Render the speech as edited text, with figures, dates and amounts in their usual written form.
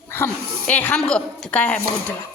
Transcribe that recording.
हम ए हम ग, ते काय आहे बघ त्याला.